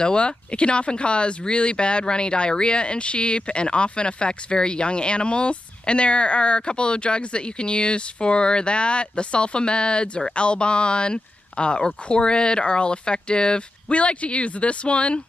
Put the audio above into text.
It can often cause really bad runny diarrhea in sheep and often affects very young animals. And there are a couple of drugs that you can use for that. The sulfameds or Albon or Corid are all effective. We like to use this one.